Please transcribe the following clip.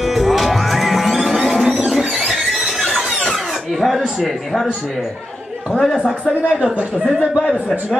三春市、三春市。この間サクサクナイトの時と全然バイブスが違う。